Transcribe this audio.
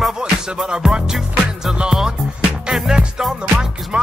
My voice, but I brought two friends along. And next on the mic is my